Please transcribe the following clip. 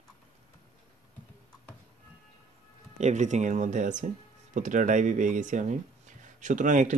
Everything এর মধ্যে আছে, প্রতিটা ড্রাইভই পেয়ে গেছি আমি। সুতরাং একটি